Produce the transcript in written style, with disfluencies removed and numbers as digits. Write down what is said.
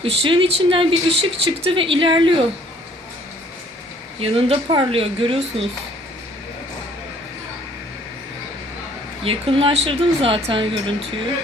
Işığın içinden bir ışık çıktı ve ilerliyor. Yanında parlıyor, görüyorsunuz. Yakınlaştırdım zaten görüntüyü.